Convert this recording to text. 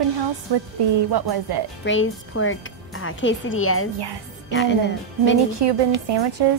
House with the, what was it? Braised pork quesadillas. Yes. Yeah, and the mini Cuban sandwiches.